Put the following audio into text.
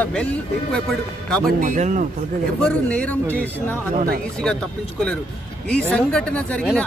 Well equipped కాబట్టి ఎవరు నేరం చేసినా అంత ఈజీగా తప్పించుకోలేరు. ఈ సంఘటన జరిగిన